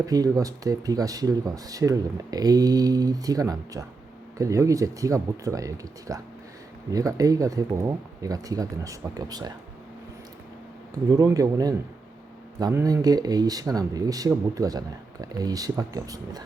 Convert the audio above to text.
B를 갔을 때 B가 C를 그러면 AD가 남죠. 근데 여기 이제 D가 못 들어가요. 여기 D가. 얘가 A가 되고 얘가 D가 되는 수밖에 없어요. 그럼 이런 경우는 남는 게 AC가 남는데 여기 C가 못 들어가잖아요. 그러니까 AC밖에 없습니다.